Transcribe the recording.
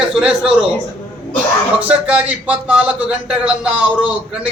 ಸುರೇಶ್ ರವರು ಪಕ್ಷಕ್ಕಾಗಿ 24 ಗಂಟೆಗಳನ್ನ ಅವರು ಕಣ್ಣಿಗೆ.